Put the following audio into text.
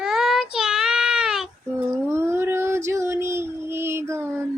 ও রজনীগন্ধা।